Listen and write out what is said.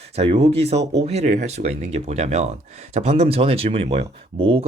자, 여기서 오해를 할 수가 있는 게 뭐냐면, 자, 방금 전에 질문이 뭐예요? 뭐가